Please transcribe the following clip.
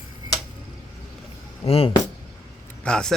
Ah,